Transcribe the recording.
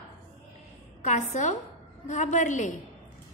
कासव घाबरले.